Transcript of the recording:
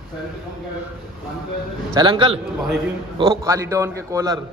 चल अंकल। ओ काली डॉन के कॉलर।